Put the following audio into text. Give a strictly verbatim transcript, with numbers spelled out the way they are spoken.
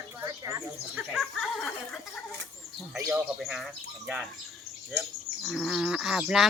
ไอ้เยาเขาไปหาสัญญาณ อ่าอาบน้ำ